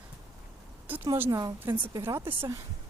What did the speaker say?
Тут можна, в принципі, гратися.